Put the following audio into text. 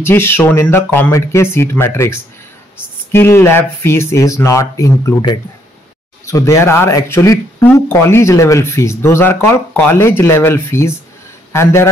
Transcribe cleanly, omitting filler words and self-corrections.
Which is shown in the COMEDK seat matrix. Skill lab fees is not included. So there are actually two college level fees. Those are called college level fees, and there